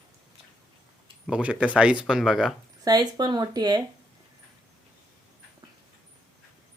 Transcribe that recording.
बघू शकता, साईज पण बघा. साईज पण मोठी आहे.